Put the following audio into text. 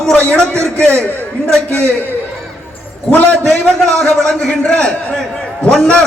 நம்முடைய இனத்திற்கு இன்றைக்கு குல தெய்வங்களாக விளங்குகின்ற பொன்னர்.